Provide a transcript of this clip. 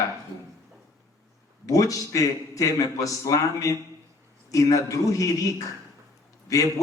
Будьте тими послами, і на другий рік ви.